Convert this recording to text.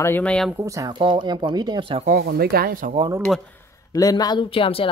Này hôm nay em cũng xả kho, em còn ít em xả kho, còn mấy cái em xả kho nốt luôn. Lên mã giúp cho em sẽ là.